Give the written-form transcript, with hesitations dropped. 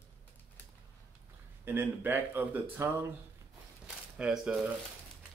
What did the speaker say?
And then the back of the tongue has the